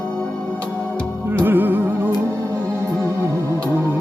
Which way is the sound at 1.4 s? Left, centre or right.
Right.